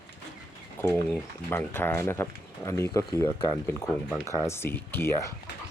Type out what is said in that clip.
โครงบางค้านะครับ อันนี้ก็คืออาการเป็นโครงบางค้าสีเกียร์